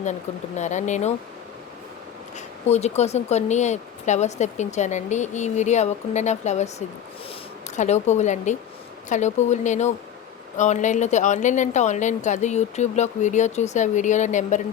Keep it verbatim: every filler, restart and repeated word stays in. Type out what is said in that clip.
అనుకుంటున్నారా? నేను పూజ కోసం కొన్ని ఫ్లవర్స్ తెప్పించానండి. ఈ వీడియో అవ్వకుండా నా ఫ్లవర్స్ కలువ పువ్వులండి. కలువ పువ్వులు నేను ఆన్లైన్లో, ఆన్లైన్ అంటే ఆన్లైన్ కాదు, యూట్యూబ్లో ఒక వీడియో చూసి ఆ వీడియోలో నెంబర్.